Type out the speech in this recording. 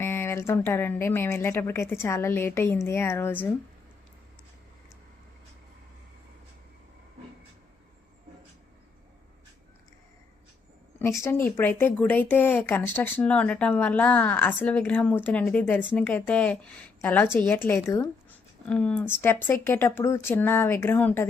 వెళ్తుంటారండి. మేము వెళ్ళేటప్పటికైతే చాలా లేట్ అయ్యింది ఆ రోజు. నెక్స్ట్ అండి, ఇప్పుడైతే గుడి అయితే కన్స్ట్రక్షన్లో ఉండటం వల్ల అసలు విగ్రహమూర్తిని అనేది దర్శనంకి అయితే అలౌ చేయట్లేదు. స్టెప్స్ ఎక్కేటప్పుడు చిన్న విగ్రహం ఉంటుంది.